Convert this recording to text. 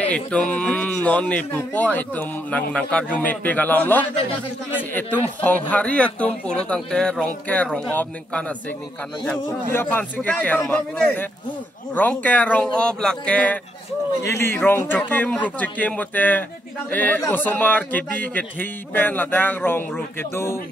Itum non ne pupo, itum nangkarju mepik alam lo. Si itum Honghari atum pulo tangte Rongker Rong-op ningkan asek ningkan angjang kopi aphansi keker ma pulote. Rongker Rong-op lake ili rong chokim rup chokim pote, osomar kebi kethe pen ladak rong rup kedo.